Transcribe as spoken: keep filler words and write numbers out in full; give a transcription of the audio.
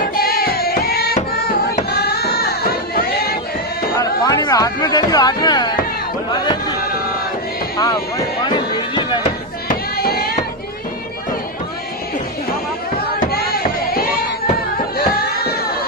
पानी में हाथ में दे दियो, हाथ में। हाँ, पानी भेजिए।